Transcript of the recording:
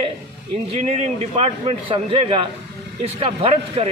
Engineering department समझेगा, इसका भरत करे।